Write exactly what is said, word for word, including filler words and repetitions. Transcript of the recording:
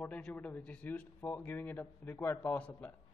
Potentiometer which is used for giving it a required power supply.